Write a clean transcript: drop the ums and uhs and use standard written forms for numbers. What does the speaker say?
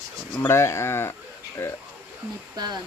നമ്മുടെ നിപ്പ.